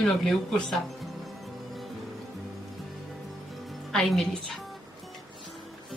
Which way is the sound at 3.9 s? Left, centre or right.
Centre.